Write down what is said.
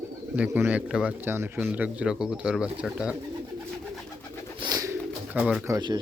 দেখুন একটা বাচ্চা, অনেক সুন্দর এক জোড়া কবুতর। বাচ্চাটা খাবার খাওয়া শেষ।